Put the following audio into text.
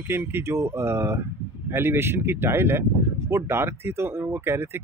कि इनकी जो एलिवेशन की टाइल है वो डार्क थी, तो वो कह रहे थे।